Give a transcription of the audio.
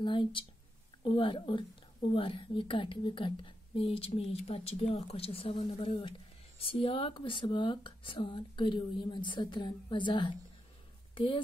Lunch, over, over, wicket, wicket, match, match. پتہٕ چھُ بیٛاکھ کوسچن، سوال نمبر 8۔ سیاق و سباق سان کٔرِو یِمن سطرن وضاحت۔ تیز۔